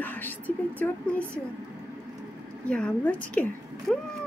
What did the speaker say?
Аж тебя черт несет. Яблочки.